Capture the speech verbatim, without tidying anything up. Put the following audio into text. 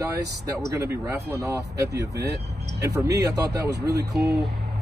That we're gonna be raffling off at the event. And for me, I thought that was really cool.